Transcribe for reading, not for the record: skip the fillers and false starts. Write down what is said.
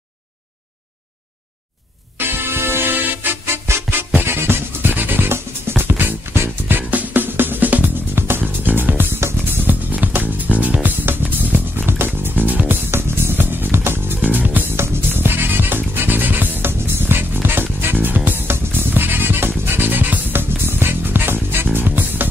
(no speech)